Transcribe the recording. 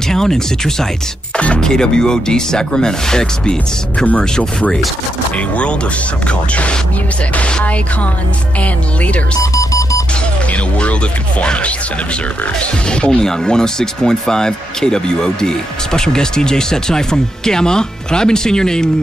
Town in Citrus Heights. KWOD Sacramento. X Beats, commercial free. A world of subculture. Music, icons, and leaders. In a world of conformists and observers. Only on 106.5 KWOD. Special guest DJ set tonight from Gamma. And I've been seeing your name.